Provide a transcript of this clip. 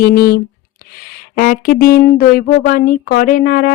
তিনি। একদিন দৈববাণী করে নারায়ণ।